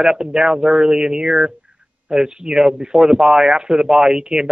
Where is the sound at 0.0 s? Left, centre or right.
Centre.